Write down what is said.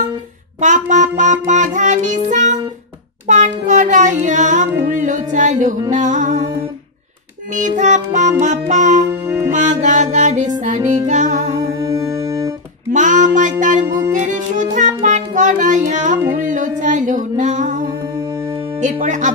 পা পা পা পা ধা নি সা, পান করাইয়া মূল্য চাইল না। নিধা পা মা পা মা গা গা রে সা রে গা, মা আমায় তার বুকের সুধা পান করাইয়া মূল্য চাইল না। এরপরে।